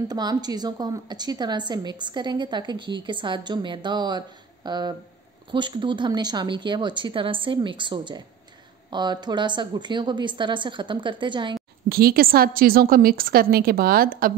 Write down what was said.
इन तमाम चीज़ों को हम अच्छी तरह से मिक्स करेंगे ताकि घी के साथ जो मैदा और खुश्क दूध हमने शामिल किया है वो अच्छी तरह से मिक्स हो जाए। और थोड़ा सा गुठलियों को भी इस तरह से ख़त्म करते जाएंगे। घी के साथ चीज़ों को मिक्स करने के बाद अब